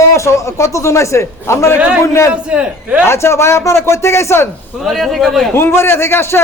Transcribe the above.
কতজন আছে আপনারা একটু গুনবেন। আচ্ছা ভাই, আপনারা কই থেকে আইছেন? ফুলবাড়িয়া থেকে আসছেন।